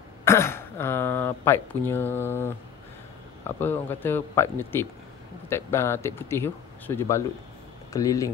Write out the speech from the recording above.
Pipe punya, apa orang kata, pipe punya tape putih tu. So dia balut keliling.